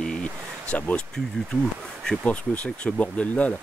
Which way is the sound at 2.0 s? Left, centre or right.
Centre.